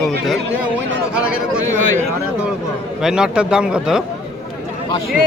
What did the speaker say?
কবুতর। ভাই, নটটার দাম কত?